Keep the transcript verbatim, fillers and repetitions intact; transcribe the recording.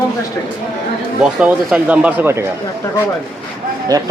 বস্তা মধ্যে চালের দাম বাড়ছে কয় টাকা? এক।